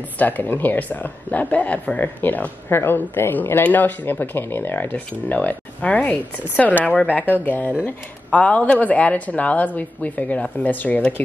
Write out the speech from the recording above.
Stuck it in here, so not bad for, you know, her own thing. And I know she's gonna put candy in there. I just know it. All right, so now we're back again. All that was added to Nahlah's, we figured out the mystery of the